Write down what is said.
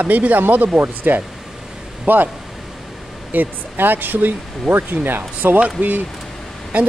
Maybe that motherboard is dead, but it's actually working now. So what we ended